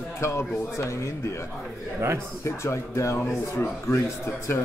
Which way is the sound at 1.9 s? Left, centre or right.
Right.